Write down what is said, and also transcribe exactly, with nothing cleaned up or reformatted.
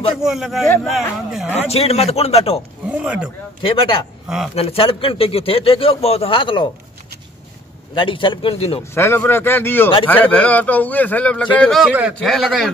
को लगाए मैं आगे हाथ। सीट मत कौन बैठो? हूं बैठो। थे बेटा। हाँ। नने सेल्फ किन टेक्यो थे टेक्यो बहुत हाथ लो गाड़ी सेल्फ किन दिनो? सेल्फ रे कह दियो। अरे भेड़ो तो उए सेल्फ लगाए तो थे लगाए।